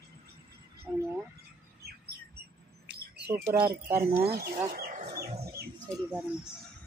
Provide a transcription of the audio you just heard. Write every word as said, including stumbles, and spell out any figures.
பாருங்க, சூப்பராக இருக்குது பாருங்கள். செடி பாருங்கள்.